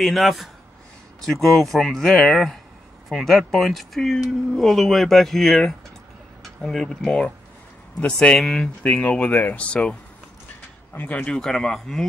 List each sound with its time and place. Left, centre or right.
0.0 s speech: centre
8.8 s speech: centre
11.0 s speech: left
11.3 s speech: centre